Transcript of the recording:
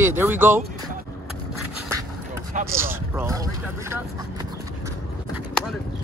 Yeah, there we go. Bro.